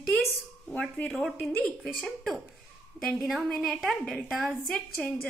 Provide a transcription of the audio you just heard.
It is what we wrote in the equation 2. Then denominator delta Z changes.